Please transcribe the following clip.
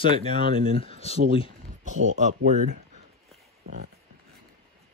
Set it down and then slowly pull upward.